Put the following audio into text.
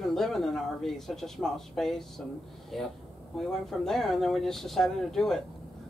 Live in an RV, such a small space, and we went from there, and then we just decided to do it.